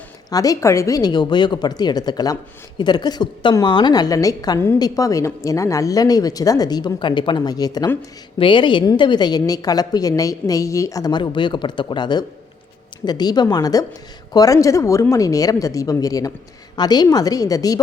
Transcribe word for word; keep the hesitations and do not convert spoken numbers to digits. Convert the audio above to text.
அதை கழுவி நீங்கள் உபயோகப்படுத்தி எடுத்துக்கலாம். இதற்கு சுத்தமான நல்லெண்ணெய் கண்டிப்பாக வேணும். ஏன்னா நல்லெண்ணெய் வச்சு தான் அந்த தீபம் கண்டிப்பாக நம்ம ஏற்றணும். வேறு எந்த வித எண்ணெய், கலப்பு எண்ணெய், நெய் அந்த மாதிரி உபயோகப்படுத்தக்கூடாது. இந்த தீபமானது குறைஞ்சது ஒரு மணி நேரம் இந்த தீபம் எரியணும். அதே மாதிரி இந்த தீபம்.